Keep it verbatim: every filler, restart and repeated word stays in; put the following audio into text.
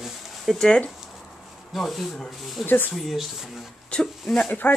It did? No, it didn't hurt. It took It just- two years to come out. Two, no, it probably.